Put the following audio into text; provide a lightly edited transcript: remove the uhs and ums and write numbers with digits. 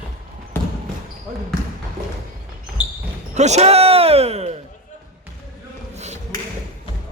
그렇지!